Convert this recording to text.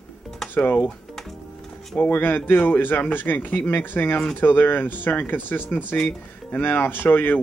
So what we're going to do is I'm just going to keep mixing them until they're in a certain consistency, and then I'll show you